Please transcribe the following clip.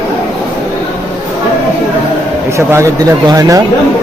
এইসব আগের দিনের গয়না।